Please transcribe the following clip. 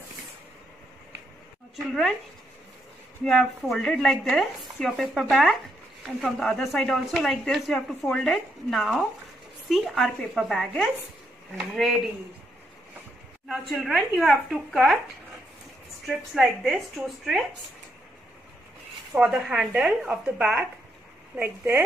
Now children, you have folded like this your paper bag, and from the other side also like this you have to fold it. Now see, our paper bag is ready. Now children, you have to cut strips like this, two strips for the handle of the bag like this.